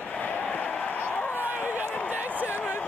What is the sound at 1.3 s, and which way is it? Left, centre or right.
Run, right.